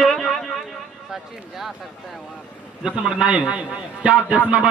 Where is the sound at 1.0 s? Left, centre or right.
Centre.